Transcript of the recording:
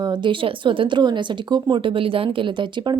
देश स्वतंत्र होण्यासाठी खूप मोठे बलिदान केले, त्याची पण.